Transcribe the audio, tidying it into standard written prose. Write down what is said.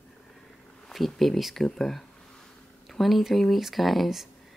Feed baby scooper. 23 weeks, guys.